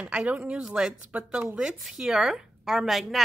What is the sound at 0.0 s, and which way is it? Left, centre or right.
Speech, centre.